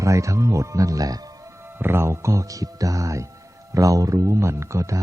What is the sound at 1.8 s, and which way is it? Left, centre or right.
Speech, right.